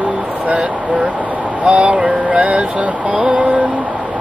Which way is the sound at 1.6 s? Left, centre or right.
Right.